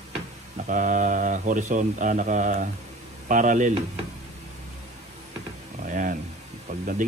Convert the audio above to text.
Naka horizontal, naka parallel. O, ayan. Pag